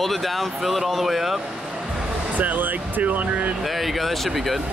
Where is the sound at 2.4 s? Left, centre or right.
Right.